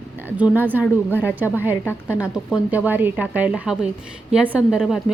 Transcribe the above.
जुना झाडू घराच्या बाहेर टाकताना तो कोणत्या वारी टाकायला हवे या संदर्भात मी.